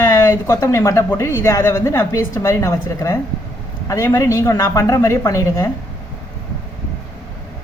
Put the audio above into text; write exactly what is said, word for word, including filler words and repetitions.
இது கொத்தமல்லி மட்டும் போட்டு இதை அதை வந்து நான் பேஸ்ட் மாதிரி நான் வச்சுருக்கிறேன். அதே மாதிரி நீங்களும் நான் பண்ணுற மாதிரியே பண்ணிவிடுங்க.